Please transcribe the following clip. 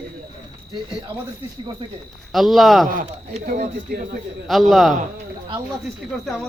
যে এই আমাদের সৃষ্টি করছে কে? আল্লাহ। এই জমিন সৃষ্টি করছে কে? আল্লাহ। আল্লাহ সৃষ্টি করছে। আমাদের।